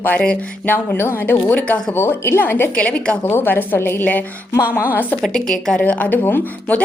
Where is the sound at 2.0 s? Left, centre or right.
Left.